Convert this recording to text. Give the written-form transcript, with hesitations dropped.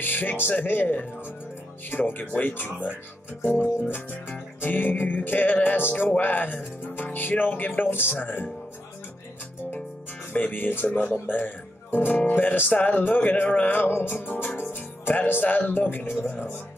Shakes her head. She don't give way too much. You can't ask her why. She don't give no sign. Maybe it's another man. Better start looking around. Better start looking around.